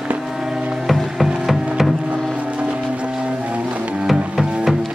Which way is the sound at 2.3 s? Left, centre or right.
Right.